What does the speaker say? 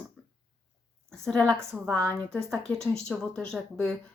Zrelaksowanie, to jest takie częściowo też jakby